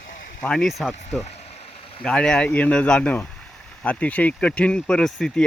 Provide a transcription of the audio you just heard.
पाणी साचतं, गाड्या येणं जाणं अतिशय कठीण परिस्थिती.